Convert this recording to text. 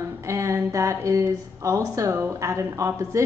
And that is also at an opposition.